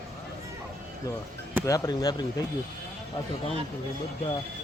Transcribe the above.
જો વેપરિંગ વેપરિંગ થઈ ગયું. પાછળ કાઉન્ટર છે બધા.